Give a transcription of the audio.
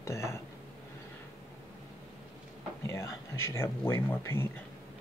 That. Yeah, I should have way more paint.